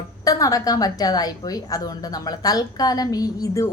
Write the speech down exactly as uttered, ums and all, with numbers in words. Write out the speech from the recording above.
ഒട്ടും നടക്കാൻ പറ്റാതായിപ്പോയി. അതുകൊണ്ട് നമ്മൾ തൽക്കാലം ഈ ഇത്.